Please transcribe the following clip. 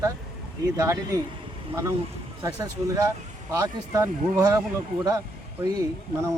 ఈ దాడిని మనం సక్సెస్ఫుల్గా పాకిస్తాన్ భూభాగంలో కూడా పోయి మనం.